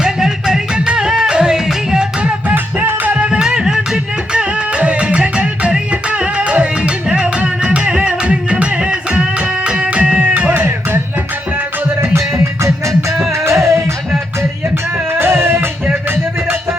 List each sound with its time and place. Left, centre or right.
0.0 s music: centre
2.8 s music: right
3.2 s music: centre
10.5 s music: right
12.1 s music: right
15.2 s music: right